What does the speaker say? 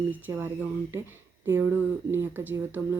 ఇచ్చేవారిగా ఉంటే దేవుడు నీ యొక్క జీవితంలో.